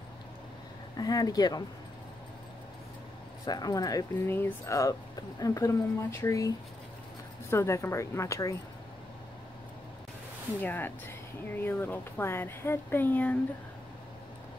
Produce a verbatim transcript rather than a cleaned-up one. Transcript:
I had to get them. So I want to open these up and put them on my tree. So decorate my tree. We got your little plaid headband.